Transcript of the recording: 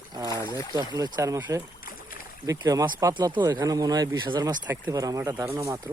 যেহেতু আসলে 4 মাসে বিক্রি হয়, মাছ পাতলা তো এখানে মনে হয় 20,000 মাছ থাকতে পারে, আমার একটা ধারণা মাত্র।